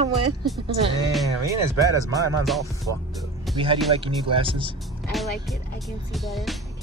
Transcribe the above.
One. Damn, it ain't as bad as mine. Mine's all fucked up. How do you like your new glasses? I like it. I can see better.